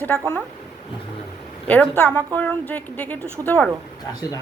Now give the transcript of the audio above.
ডাকো না। এরকম তো আমাকেও এরকম ডেকে একটু শুতে পারো। কাছে।